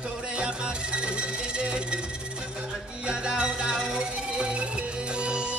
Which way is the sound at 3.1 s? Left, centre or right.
Right.